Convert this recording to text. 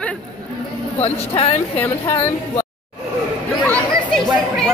Lunchtime, famine time. Conversation.